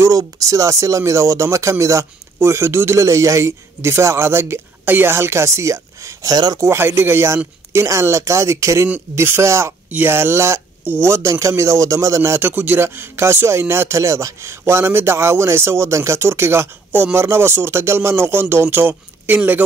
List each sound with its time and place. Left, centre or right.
0.1 s a man's voice: right
6.3 s speech: right
6.6 s a man's voice: right
9.8 s a man's voice: right
10.8 s a sound: right
11.1 s a man's voice: right